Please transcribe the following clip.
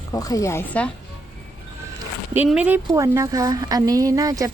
ก็ขยายซะ ดินไม่ได้พรวนนะคะ อันนี้น่าจะ